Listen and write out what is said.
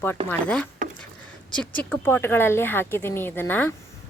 Pot ಮಾಡಿದೆ. ಚಿಕ್ಕ ಚಿಕ್ಕ ಪಾಟ್ಗಳಲ್ಲಿ ಹಾಕಿದ್ದೀನಿ ಇದನ್ನು.